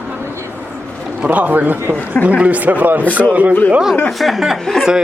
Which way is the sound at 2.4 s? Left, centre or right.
Right.